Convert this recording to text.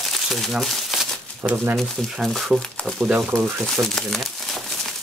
Przyznam, w porównaniu z tym ShengShou to pudełko już jest olbrzymie.